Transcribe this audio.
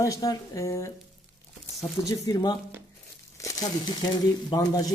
Arkadaşlar, satıcı firma tabii ki kendi bandajı.